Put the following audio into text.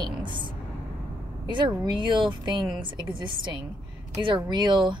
These are real things existing. These are real